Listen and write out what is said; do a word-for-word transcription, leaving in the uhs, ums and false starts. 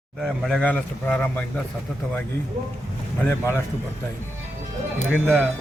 ಮಳೆಗಾಲ ಪ್ರಾರಂಭದಿಂದ ಸತತವಾಗಿ ಮಳೆ ಭಾಳಷ್ಟು ಬರ್ತಾ ಇದೆ. ಇದರಿಂದ.